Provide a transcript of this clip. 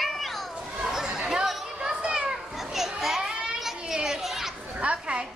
No, leave those there. Okay. Thank you. Okay.